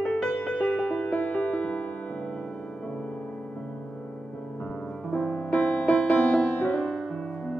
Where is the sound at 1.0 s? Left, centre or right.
Left.